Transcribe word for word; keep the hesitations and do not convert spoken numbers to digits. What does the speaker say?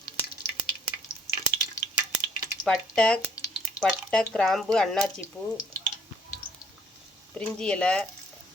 பட்டை பட்டை கிராம்பு, அன்னாச்சி பூ, பிரிஞ்சி இலை.